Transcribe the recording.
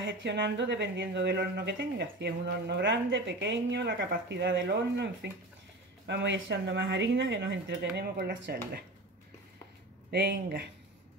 Gestionando dependiendo del horno que tengas, si es un horno grande, pequeño, la capacidad del horno, en fin. Vamos a ir echando más harina, que nos entretenemos con las charlas. Venga.